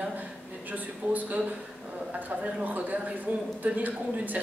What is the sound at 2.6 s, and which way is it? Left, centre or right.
A woman's voice, right.